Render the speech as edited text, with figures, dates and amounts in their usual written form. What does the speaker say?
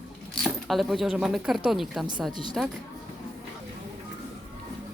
Ale powiedział, że mamy kartonik tam sadzić, tak?